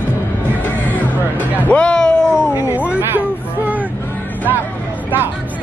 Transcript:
Whoa! What the fuck? Stop! Stop!